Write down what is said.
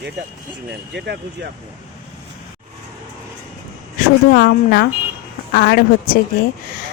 যেটা খুশি নেন, যেটা খুশি আপনি। শুধু আম না, আর হচ্ছে গিয়ে।